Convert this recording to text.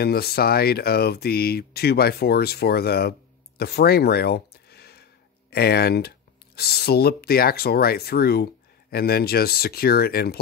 In the side of the 2x4s for the frame rail and slip the axle right through and then just secure it in place.